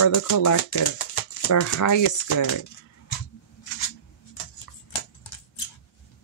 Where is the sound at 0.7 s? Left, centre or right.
Left.